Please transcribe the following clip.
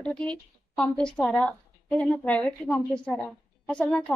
హాస్పిటల్కి పంపిస్తారా, ఏదైనా ప్రైవేట్కి పంపిస్తారా? అసలు నాకు.